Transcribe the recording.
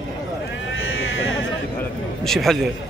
ماشي بحال.